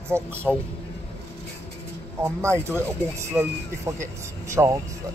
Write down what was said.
Vauxhall. I may do it at Waterloo if I get a chance.